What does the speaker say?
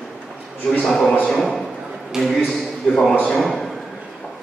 Juriste en formation, linguiste de formation.